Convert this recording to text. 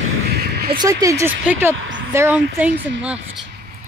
It's like they just picked up their own things and left.